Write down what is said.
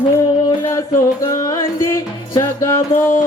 ફૂલ સુગંધી સગમો.